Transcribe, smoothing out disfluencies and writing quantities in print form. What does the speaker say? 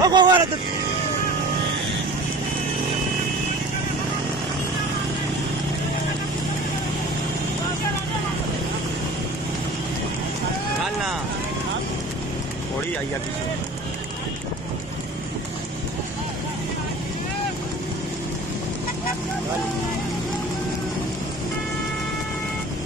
ना थोड़ी आई है पीछे।